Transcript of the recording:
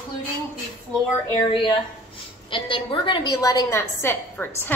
Including the floor area. And then we're gonna be letting that sit for 10.